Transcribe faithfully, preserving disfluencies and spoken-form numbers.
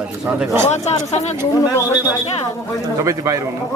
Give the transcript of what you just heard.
बच्चाहरूसँगै घुम्नु गएको थियो क्या। तपाईँ चाहिँ बाहिर हुनु?